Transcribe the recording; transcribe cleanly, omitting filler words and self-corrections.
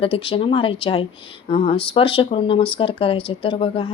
प्रदक्षिणा मारायची आहे. स्पर्श करून नमस्कार करायचे. तर बघा.